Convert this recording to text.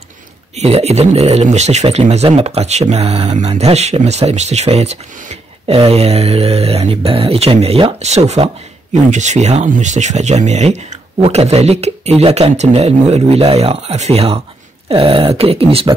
إذا المستشفيات اللي مازال ما بقاتش، ما عندهاش مستشفيات يعني جامعية، سوف ينجز فيها مستشفى جامعي. وكذلك إذا كانت الولاية فيها نسبة.